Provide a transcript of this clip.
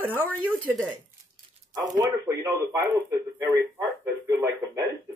How are you today? I'm wonderful. You know, the Bible says a merry heart does good like a medicine.